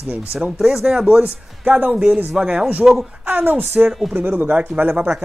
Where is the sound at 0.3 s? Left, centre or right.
Centre.